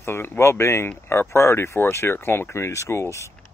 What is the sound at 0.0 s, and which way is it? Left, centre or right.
Speech, left.